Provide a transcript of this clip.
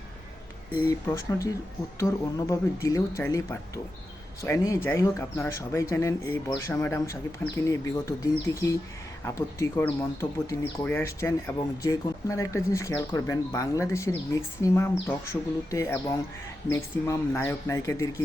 এই প্রশ্নটির উত্তর অন্যভাবে দিলেও চাইলেই পারত। সো এ নিয়ে যাই হোক, আপনারা সবাই জানেন এই বর্ষা ম্যাডাম শাকিব খানকে নিয়ে বিগত দিন থেকেই আপত্তিকর মন্তব্য তিনি করে আসছেন। এবং যে কোনো আপনারা একটা জিনিস খেয়াল করবেন, বাংলাদেশের ম্যাক্সিমাম টকশোগুলোতে এবং ম্যাক্সিমাম নায়ক নায়িকাদেরকে।